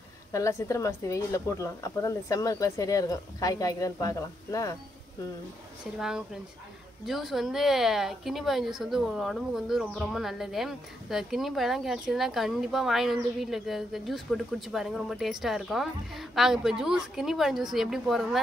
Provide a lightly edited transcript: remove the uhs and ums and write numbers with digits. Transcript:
நல்லா சித்திரை மாதத்து வெயிலில் போடலாம். அப்போ தான் இந்த செம்மருக்கெலாம் சரியாக இருக்கும். காய் காய்க்குதான்னு பார்க்கலாம். என்ன? சரி வாங்க ஃப்ரெண்ட்ஸ். ஜூஸ் வந்து கிண்ணி பழம் ஜூஸ் வந்து உடம்புக்கு வந்து ரொம்ப ரொம்ப நல்லது. இந்த கிண்ணி பழம்லாம் கிடச்சதுன்னா கண்டிப்பாக வாங்கிட்டு வந்து வீட்டில் ஜூஸ் போட்டு குடிச்சு பாருங்கள், ரொம்ப டேஸ்ட்டாக இருக்கும். வாங்க இப்போ ஜூஸ் கிண்ணி பழம் ஜூஸ் எப்படி போடுறதுன்னா.